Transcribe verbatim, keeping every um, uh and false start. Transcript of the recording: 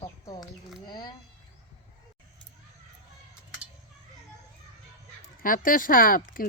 শক্ত, এই জন্যে। হাতে সাত কিন্তু।